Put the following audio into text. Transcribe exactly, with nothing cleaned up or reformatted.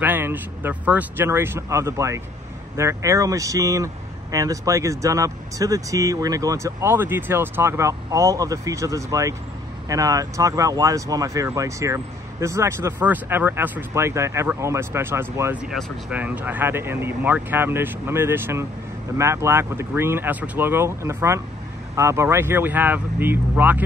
Venge, their first generation of the bike, their aero machine, and this bike is done up to the T. We're gonna go into all the details, talk about all of the features of this bike, and uh, talk about why this is one of my favorite bikes here. This is actually the first ever S-Works bike that I ever owned by Specialized was the S-Works Venge. I had it in the Mark Cavendish limited edition, the matte black with the green S-Works logo in the front. Uh, but right here we have the Rocket.